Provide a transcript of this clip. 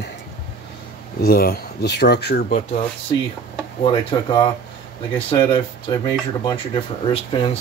The structure, but let's see what I took off. Like I said, I've measured a bunch of different wrist pins.